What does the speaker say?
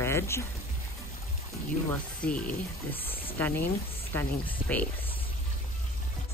Bridge, you will see this stunning, stunning space.